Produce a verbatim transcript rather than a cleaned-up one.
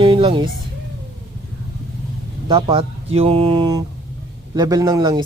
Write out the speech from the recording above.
Yung langis, dapat yung level ng langis.